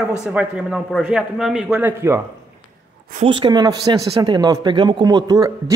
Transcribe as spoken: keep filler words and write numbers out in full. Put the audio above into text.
Você vai terminar um projeto, meu amigo, olha aqui, ó. Fusca mil novecentos e sessenta e nove, pegamos com o motor.